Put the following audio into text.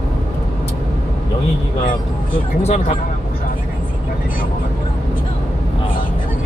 영익이가 그 공사는 다. 아.